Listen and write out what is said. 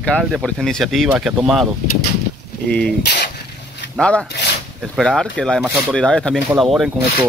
Alcalde por esta iniciativa que ha tomado. Y nada, esperar que las demás autoridades también colaboren con esto.